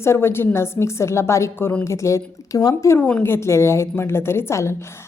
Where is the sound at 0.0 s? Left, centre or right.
Left.